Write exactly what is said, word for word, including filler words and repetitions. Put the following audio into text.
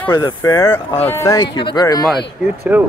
For the fair. Uh, thank you very much. You too.